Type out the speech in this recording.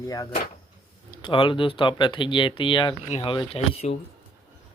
આગળ. તો હાલો દોસ્તો, આપણે થઈ ગયા તૈયાર અને હવે જઈશું.